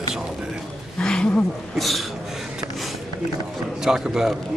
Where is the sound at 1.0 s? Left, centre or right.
Centre.